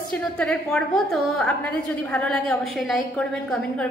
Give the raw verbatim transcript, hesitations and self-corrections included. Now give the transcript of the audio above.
Question উত্তরের পর্ব। তো আপনাদের যদি ভালো লাগে অবশ্যই লাইক করবেন, কমেন্ট করবেন।